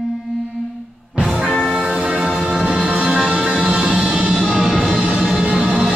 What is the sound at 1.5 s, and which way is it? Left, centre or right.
Music, centre.